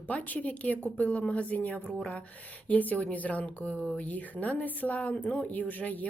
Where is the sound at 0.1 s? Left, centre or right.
Left.